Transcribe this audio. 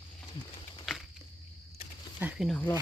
ไปพี่น้องรอ